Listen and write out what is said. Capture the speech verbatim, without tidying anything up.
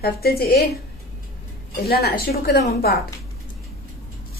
هبتدي إيه اللي أنا اشيله كده من بعضه.